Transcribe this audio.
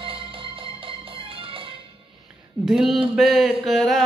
दिल बेकरार.